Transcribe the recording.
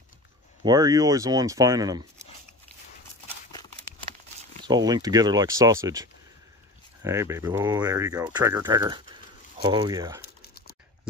Why are you always the ones finding them? It's all linked together like sausage. Hey, baby. Oh, there you go. Trigger, trigger. Oh, yeah.